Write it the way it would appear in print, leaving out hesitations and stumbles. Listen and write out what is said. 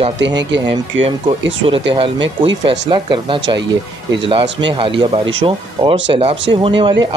चाहते हैं कि MQM को इस सूरत हाल में कोई फैसला करना चाहिए। इजलास में हालिया बारिशों और सैलाब से होने वाले।